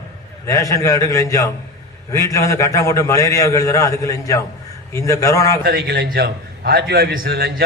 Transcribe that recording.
Ration கார்டுக்கு லஞ்சம், வீட்டில் வந்து கட்டம் போட்டு மலேரியாவுக்கு எழுதுறோம் அதுக்கு லஞ்சம், இந்த கரோனா லஞ்சம், ஆர்டிஓ ஆஃபீஸில் லஞ்சம்.